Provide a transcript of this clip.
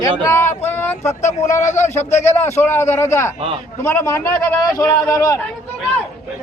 यांना आपण फक्त मुलाला जो शब्द गेला 16,000चा, तुम्हाला मान्य आहे का दादा 16,000वर?